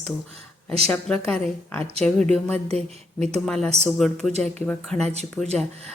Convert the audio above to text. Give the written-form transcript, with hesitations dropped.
अशा प्रकारे आजच्या व्हिडिओमध्ये मी तुम्हाला सुगड पूजा किंवा खणाची पूजा.